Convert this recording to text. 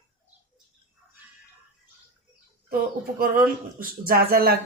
তো উপকরণ যা যা।